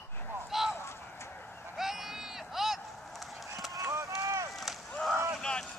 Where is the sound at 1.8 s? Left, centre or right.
Centre.